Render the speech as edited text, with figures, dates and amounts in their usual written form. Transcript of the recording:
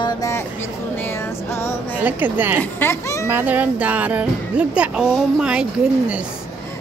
All that beautiful nails, all that. Look at that. Mother and daughter. Look at that. Oh my goodness.